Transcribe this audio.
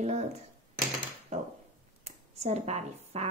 Billedet. Og så er det bare, vi farver.